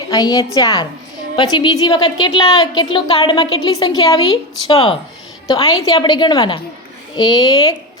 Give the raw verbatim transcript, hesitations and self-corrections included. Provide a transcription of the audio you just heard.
અહીંયા ચાર. પછી બીજી વખત કેટલા કેટલું કાર્ડમાં કેટલી સંખ્યા આવી? છ. તો અહીંથી આપણે ગણવાના, એક.